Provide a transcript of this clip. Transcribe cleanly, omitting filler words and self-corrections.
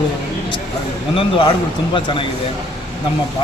ಒಂದೊಂದು ಹಾಡುಗಳು ತುಂಬ ಚೆನ್ನಾಗಿದೆ. ನಮ್ಮ.